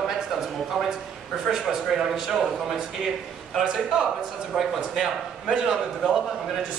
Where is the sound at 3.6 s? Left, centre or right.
Centre.